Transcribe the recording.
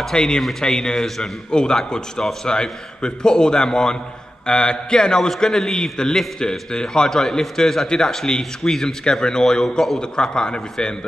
Titanium retainers and all that good stuff. So we've put all them on. Again, I was going to leave the lifters, the hydraulic lifters. I did actually squeeze them together in oil, got all the crap out and everything,